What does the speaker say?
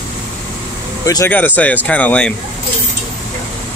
Which I gotta say is kind of lame.